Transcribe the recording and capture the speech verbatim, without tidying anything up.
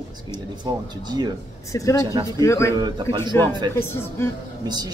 Parce qu'il y a des fois, on te dit, euh, en C'est très bien que tu dis que, ouais, Afrique, euh, t'as pas le choix en fait. Précises. Mm. Mais si.